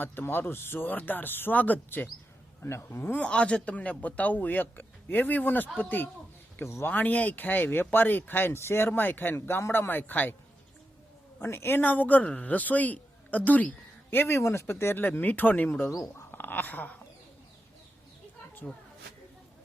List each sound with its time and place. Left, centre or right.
0.0 s a man's voice: left
2.6 s speech: left
3.2 s a man's voice: centre
6.6 s a man's voice: left
11.3 s a man's voice: left
15.9 s speech: left
16.3 s speech: left
18.7 s speech: centre